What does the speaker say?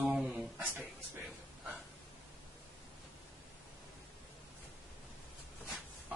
Aspetta, aspetta.